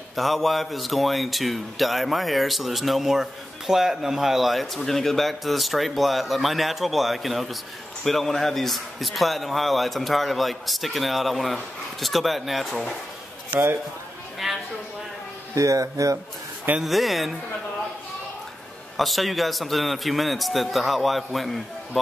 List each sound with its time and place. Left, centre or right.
0.1 s speech: centre
14.4 s a sound: centre
15.5 s speech: right
16.8 s speech: centre
18.9 s speech: centre